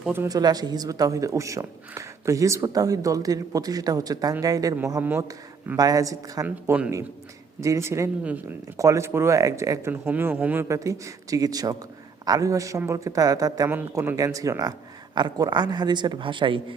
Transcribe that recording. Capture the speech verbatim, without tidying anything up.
প্রথমে চলে আসে হিজবুত তাওহিদের উৎস। তো হিজবুত তাওহিদ দলটির প্রতিষ্ঠাতা হচ্ছে টাঙ্গাইলের মোহাম্মদ বায়াজিদ খান পন্নী, যিনি ছিলেন কলেজ পড়ুয়া এক একজন হোমিও হোমিওপ্যাথি চিকিৎসক। আরবি ভাষা সম্পর্কে তা তার তেমন কোনো জ্ঞান ছিল না। আর কোরআন হাদিসের ভাষায়।